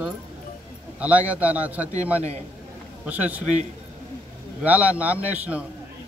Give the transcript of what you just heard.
అలాగే తన సతీమణి ఉషశ్రీ వేళ నామినేషన్.